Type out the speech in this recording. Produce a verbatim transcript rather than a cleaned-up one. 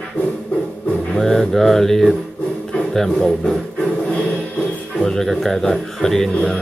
Мегалит Темпл, блин. Тоже какая-то хрень, блин.